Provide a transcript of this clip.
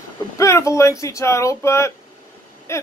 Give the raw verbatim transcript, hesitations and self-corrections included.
A bit of a lengthy title, but it